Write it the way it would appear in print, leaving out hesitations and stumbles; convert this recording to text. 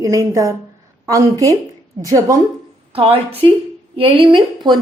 இணைந்தார். அங்கே ஜெபம், தாழ்ச்சி, எளிமை போன்ற